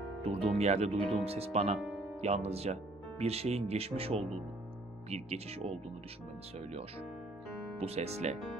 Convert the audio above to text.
Durduğum yerde duyduğum ses bana yalnızca bir şeyin geçmiş olduğunu, bir geçiş olduğunu düşünmemi söylüyor. Bu sesle.